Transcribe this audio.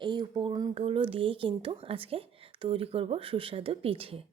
এই উপকরণগুলো দিয়েই কিন্তু আজকে তৈরি করব সুস্বাদু পিঠে।